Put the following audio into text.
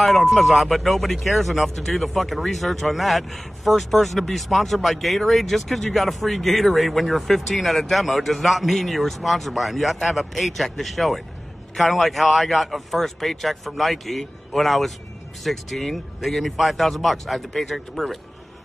It on Amazon, but nobody cares enough to do the fucking research on that. First person to be sponsored by Gatorade, just because you got a free Gatorade when you're 15 at a demo does not mean you were sponsored by them. You have to have a paycheck to show it. Kind of like how I got a first paycheck from Nike when I was 16. They gave me $5,000. I have the paycheck to prove it.